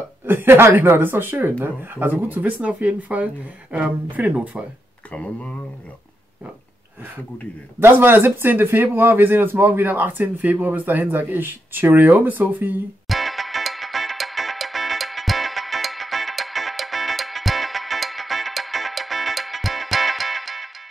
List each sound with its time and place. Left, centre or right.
0.2 s speech: right
5.1 s speech: left
7.8 s speech: right
13.1 s music: centre